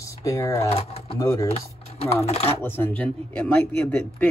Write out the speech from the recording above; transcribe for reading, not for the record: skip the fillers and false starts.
Spare motors from an Atlas engine. It might be a bit big.